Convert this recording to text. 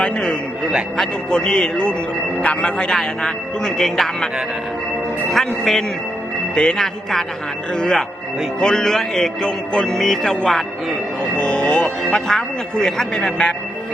101 รุ่นอะไร พระจงกลนี่รุ่นจำไม่ค่อยได้แล้วนะรุ่นกางเกงดำอ่ะ ท่านเป็นเสนาธิการทหารเรือ เฮ้ย พลเรือเอกจงกลมีสวัสดิ์ อืม โอ้โหประธานเพิ่งจะคุยกับท่านไปแบบ